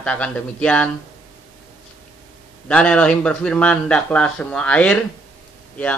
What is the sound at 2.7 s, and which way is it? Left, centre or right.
Speech, centre.